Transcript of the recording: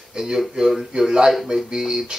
And your life may be in